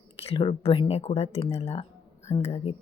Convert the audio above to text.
ಕೆಲವರು ಬೆಣ್ಣೆ ಕೂಡ ತಿನ್ನಲ್ಲ, ಹಾಗಾಗಿ.